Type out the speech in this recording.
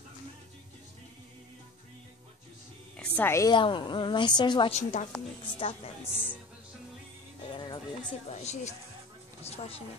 Sorry, my sister's watching Dr. McStuffins. I don't know if you can see, but she's just watching it.